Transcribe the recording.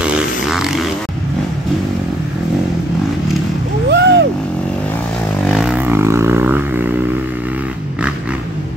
Woo!